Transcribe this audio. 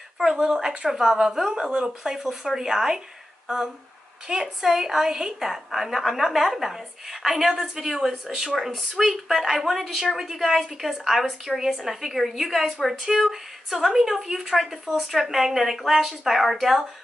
For a little extra va-va-voom, a little playful flirty eye, can't say I hate that. I'm not mad about it. I know this video was short and sweet, but I wanted to share it with you guys because I was curious and I figure you guys were too. So let me know if you've tried the Full Strip Magnetic Lashes by Ardell.